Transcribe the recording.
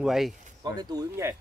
Quay. Có cái túi không nhỉ?